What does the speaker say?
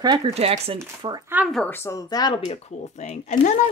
Cracker Jacks in forever, so that'll be a cool thing. And then I